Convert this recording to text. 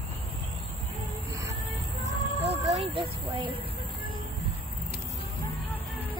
We're going this way.